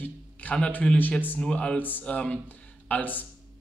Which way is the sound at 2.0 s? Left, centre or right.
Left.